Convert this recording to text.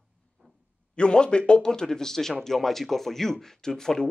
You must be open to the visitation of the Almighty God for the